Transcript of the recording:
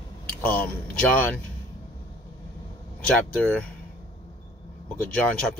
Book of John chapter.